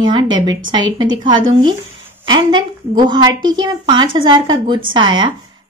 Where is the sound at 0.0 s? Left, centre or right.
Centre.